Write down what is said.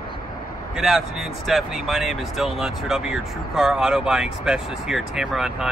Good afternoon, Stephanie. My name is Dylan Lunsford. I'll be your TrueCar auto buying specialist here at Tameron